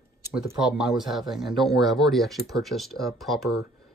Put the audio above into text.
with the problem I was having. And don't worry, I've already actually purchased a proper